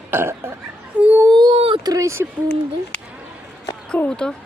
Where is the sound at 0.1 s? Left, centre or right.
Right.